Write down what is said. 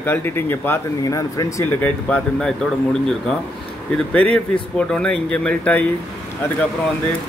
கழட்டிட்டு இங்கே பார்த்துருந்தீங்கன்னா அந்த ஃப்ரண்ட் ஷீல்டு கழட்டி பார்த்துருந்தா இதோட முடிஞ்சிருக்கும். இது பெரிய பீஸ் போட்டோன்னே இங்கே மெல்ட் ஆகி அதுக்கப்புறம் வந்து